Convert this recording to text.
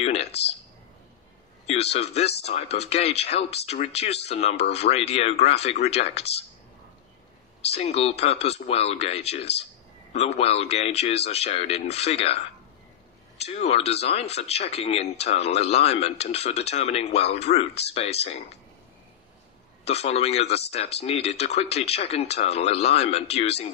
Units. Use of this type of gauge helps to reduce the number of radiographic rejects. Single-purpose well gauges. The well gauges are shown in Figure 2 are designed for checking internal alignment and for determining weld root spacing. The following are the steps needed to quickly check internal alignment using